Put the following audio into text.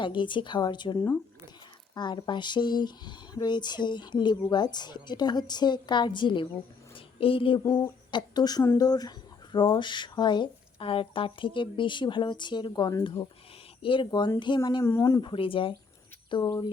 লাগিয়েছি খাওয়ার জন্য। আর পাশেই রয়েছে লেবু গাছ, এটা হচ্ছে কাগজি লেবু। এই লেবু এত সুন্দর রস হয়, আর তার থেকে বেশি ভালো হচ্ছে এর গন্ধ। এর গন্ধে মানে মন ভরে যায়। তো।